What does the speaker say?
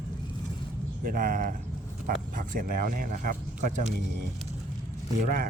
เวลาตัดผักเสร็จแล้วเนี่ยนะครับ ก็จะมี ราก